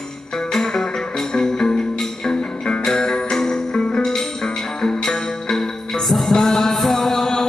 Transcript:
Sắp bàn sau.